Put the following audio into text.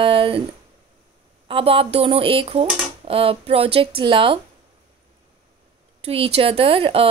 अब आप दोनों एक हो, project love to each other.